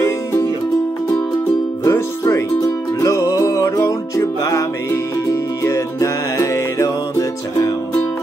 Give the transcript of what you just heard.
Verse 3. Lord, won't you buy me a night on the town?